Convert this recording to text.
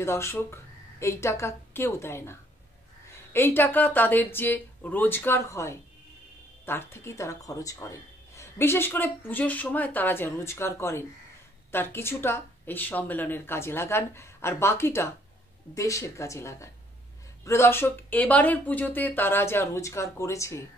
দর্শক, এই টাকা কেউ দেয় না, এই টাকা তাদের যে রোজগার হয় তার থেকেই তারা খরচ করেন। বিশেষ করে পুজোর সময় তারা যা রোজগার করেন তার কিছুটা এই সম্মেলনের কাজে লাগান আর বাকিটা দেশের কাজে লাগান। প্রিয় দর্শক, এবারের পুজোতে তারা যা রোজগার করেছে।